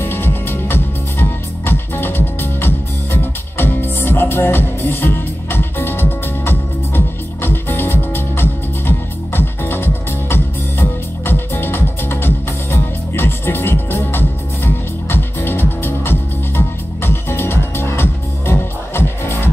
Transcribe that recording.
Snadné je žít. Když tě vítr.